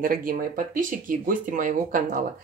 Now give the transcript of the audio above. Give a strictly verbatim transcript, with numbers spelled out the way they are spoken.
Дорогие мои подписчики и гости моего канала.